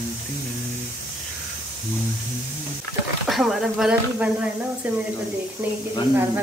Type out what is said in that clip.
हमारा बड़ा भी बन रहा है ना, उसे मेरे को देखने के लिए बार बार।